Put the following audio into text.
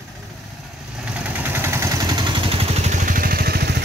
(no speech)